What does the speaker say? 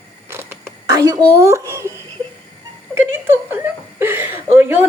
Ay, oh! Ganito pala. Oh, yun.